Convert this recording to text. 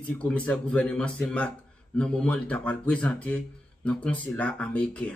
Komisè gouvèneman Senmak nan moman li ta pral prezante nan konsila ameriken.